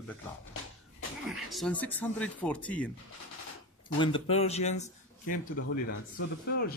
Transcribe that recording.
Bit louder. So in 614, when the Persians came to the Holy Land, so the Persians.